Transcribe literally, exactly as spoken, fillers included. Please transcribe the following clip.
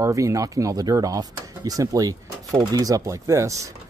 R V, knocking all the dirt off, you simply fold these up like this.